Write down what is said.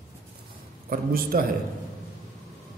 और बुझता है।